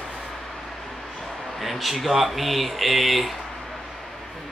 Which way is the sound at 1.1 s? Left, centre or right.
Centre.